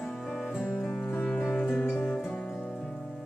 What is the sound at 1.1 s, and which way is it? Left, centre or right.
Music, left.